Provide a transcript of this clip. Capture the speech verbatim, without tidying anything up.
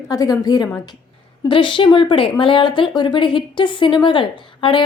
അതിഗംഭീരമാക്കി. ദൃശ്യം ഉൾപ്പെടെ മലയാളത്തിൽ ഒരുപിടി ഹിറ്റ് സിനിമകൾ. അടയാ.